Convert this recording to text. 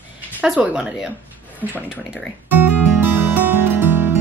That's what we want to do in 2023.